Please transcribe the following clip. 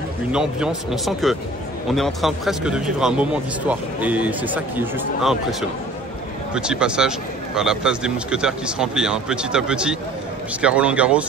Une ambiance, on sent que on est en train presque de vivre un moment d'histoire et c'est ça qui est juste impressionnant. Petit passage par la place des Mousquetaires qui se remplit, hein, petit à petit, puisqu'à Roland-Garros,